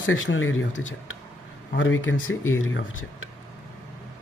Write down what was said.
Sectional area of the jet, or we can say area of jet.